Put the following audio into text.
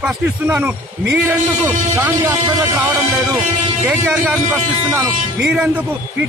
ప్రశ్నిస్తున్నాను, మీరెందుకు గాంధీ హాస్పిటల్కి రావడం లేదు? కేటీఆర్ గారిని ప్రశ్నిస్తున్నాను, మీరెందుకు?